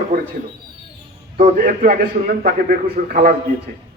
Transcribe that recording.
করেছিল। তো একটু আগে শুনলেন তাকে বেকসুর খালাস দিয়েছে।